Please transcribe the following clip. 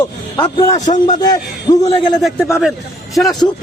আপনারা সংবাদে গুগলে গেলে দেখতে পাবেন। সেটা।